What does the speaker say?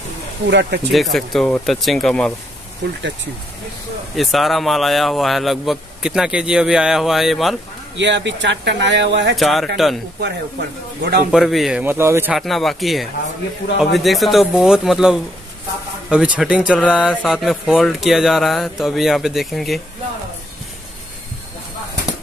पूरा टचिंग देख सकते हो, टचिंग का माल, फुल टचिंग। ये सारा माल आया हुआ है। लगभग कितना केजी अभी आया हुआ है ये माल? ये अभी 4 टन आया हुआ है। 4 टन ऊपर है, ऊपर गोडाउन ऊपर भी है, मतलब अभी छाटना बाकी है। ये पूरा अभी देख सकते हो बहुत मतलब अभी छटिंग चल रहा है, साथ में फोल्ड किया जा रहा है। तो अभी यहाँ पे देखेंगे।